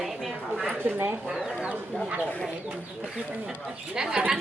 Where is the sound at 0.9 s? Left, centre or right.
Right.